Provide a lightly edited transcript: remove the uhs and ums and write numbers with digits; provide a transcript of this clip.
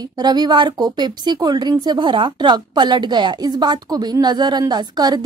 रविवार को Pepsi cold drink से भरा ट्रक पलट गया। इस बात को भी नजरअंदाज कर।